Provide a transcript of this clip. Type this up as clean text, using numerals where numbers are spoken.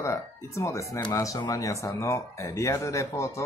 いつもですね、マンションマニアさんのリアルレポート。